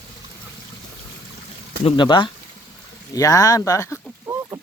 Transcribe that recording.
Hinog na ba? Yan, ba?